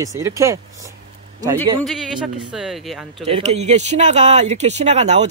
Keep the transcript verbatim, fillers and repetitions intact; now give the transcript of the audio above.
있어요. 이렇게 자, 이게, 움직, 움직이기 시작했어요. 이게 안쪽에서. 자, 이렇게 이게 신화가 이렇게 신화가 나오죠.